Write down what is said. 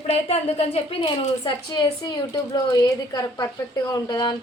ఇప్పుడైతే అందుకని చెప్పి నేను సెర్చ్ చేసి యూట్యూబ్లో ఏది పర్ఫెక్ట్గా ఉంటుందా అని.